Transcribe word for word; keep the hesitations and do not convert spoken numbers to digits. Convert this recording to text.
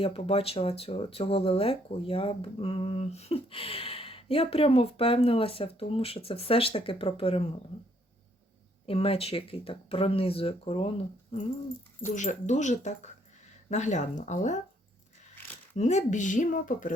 Я побачила цього, цього лелеку, я, б, м, я прямо впевнилася в тому, що це все ж таки про перемогу. І меч, який так пронизує корону, м, дуже, дуже так наглядно. Але не біжімо поперед.